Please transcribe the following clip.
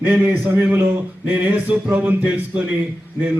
నేను ఈ సమయంలో నేను యేసు ప్రభుని తెలుసుకొని నేను.